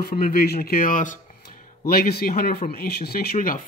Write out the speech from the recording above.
From Invasion of Chaos. Legacy Hunter from Ancient Sanctuary. Got